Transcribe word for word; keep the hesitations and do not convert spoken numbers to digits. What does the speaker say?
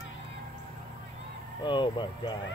Oh my God.